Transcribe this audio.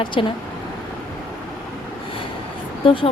পারছে না। তো সব।